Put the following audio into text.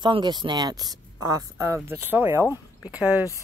Fungus gnats off of the soil because